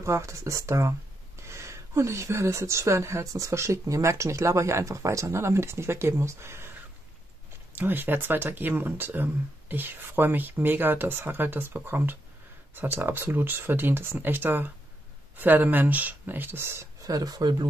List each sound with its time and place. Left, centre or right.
0.0 s speech: right
7.7 s speech: right
17.0 s speech: right